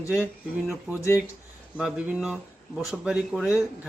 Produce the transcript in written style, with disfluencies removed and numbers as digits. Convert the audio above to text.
যে বিভিন্ন প্রজেক্ট বা বিভিন্ন বসতবাড়ি করে।